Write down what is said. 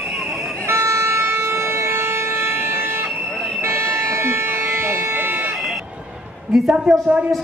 Gizarte osoari.